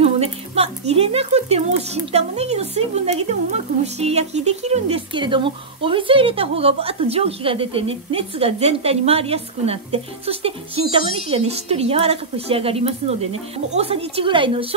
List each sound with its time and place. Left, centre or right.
0.0 s a woman's voice: centre